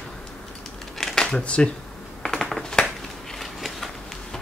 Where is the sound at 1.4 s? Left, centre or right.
Left.